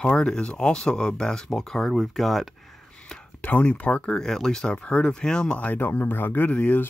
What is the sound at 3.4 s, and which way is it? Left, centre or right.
Speech, left.